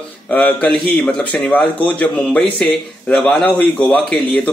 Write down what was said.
कल ही मतलब शनिवार को जब मुंबई से रवाना हुई गोवा के लिए तो।